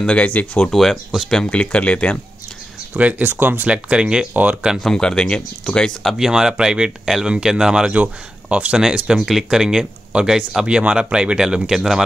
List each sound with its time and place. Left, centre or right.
0.0 s speech: left
0.7 s speech: centre
1.5 s speech: left
2.9 s speech: right
3.3 s speech: right
3.6 s speech: right
4.3 s speech: right
4.7 s speech: centre
6.1 s speech: centre
7.9 s speech: right; by 12.0 s centre